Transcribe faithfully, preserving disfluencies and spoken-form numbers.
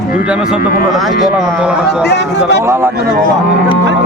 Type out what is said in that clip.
দুই টাইমে চোদ্দ পনেরোটা তলা তলাটা তলা লাগবে না বাবা।